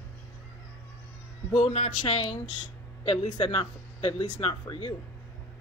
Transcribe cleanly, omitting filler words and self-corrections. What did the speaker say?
Will not change, at least not for you.